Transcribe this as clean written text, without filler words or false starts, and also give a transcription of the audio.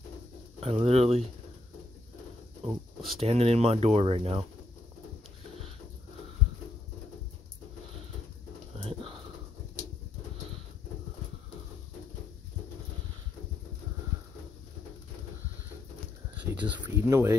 I literally, oh, standing in my door right now. Right. She just feeding away.